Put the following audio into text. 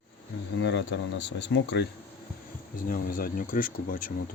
Генератор у нас весь мокрий. Зняли задню кришку, бачимо, тут.